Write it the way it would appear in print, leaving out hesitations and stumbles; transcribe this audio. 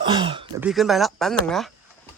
เดี๋ยวพี่ขึ้นไปละแป๊บหนึ่งนะ